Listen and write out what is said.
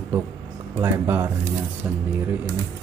Untuk lebarnya sendiri ini.